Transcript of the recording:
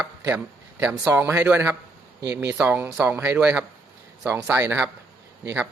แถมซองมาให้ด้วยนะครับ นี่มีซองมาให้ด้วยครับ ซองไส้นะครับ นี่ครับ